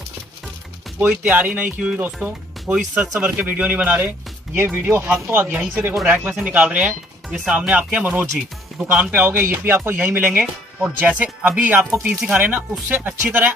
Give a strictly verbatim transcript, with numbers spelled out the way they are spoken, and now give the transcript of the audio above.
कोई तैयारी नहीं की हुई दोस्तों, कोई सच सवर के वीडियो नहीं बना रहे। ये वीडियो हाथों हाथ यहीं से देखो रैक में से निकाल रहे हैं। ये सामने आपके मनोज जी, दुकान पे आओगे ये भी आपको यहीं मिलेंगे। और जैसे अभी आपको पीस दिखा रहे हैं ना, उससे अच्छी तरह।